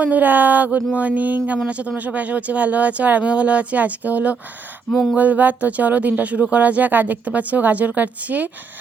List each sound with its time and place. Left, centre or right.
0.0 s speech: right
4.9 s a sound: centre
5.1 s speech: right